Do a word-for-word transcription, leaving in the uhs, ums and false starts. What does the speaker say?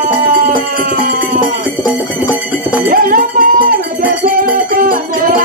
ये।